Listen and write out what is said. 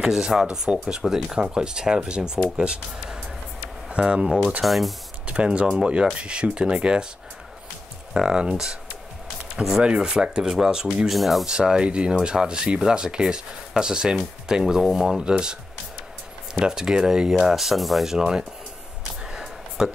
Because it's hard to focus with it, you can't quite tell if it's in focus all the time. Depends on what you're actually shooting, I guess. And very reflective as well, so using it outside, you know, it's hard to see, but that's the case. That's the same thing with all monitors. You'd have to get a sun visor on it. But